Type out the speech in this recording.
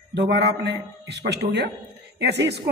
दोबारा आपने स्पष्ट हो गया। ऐसे इसको।